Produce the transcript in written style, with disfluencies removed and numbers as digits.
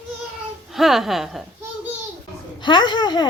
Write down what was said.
হ্যাঁ হ্যাঁ হ্যাঁ হ্যাঁ হ্যাঁ হ্যাঁ।